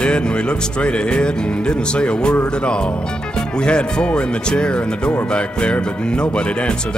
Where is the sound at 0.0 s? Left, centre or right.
Left.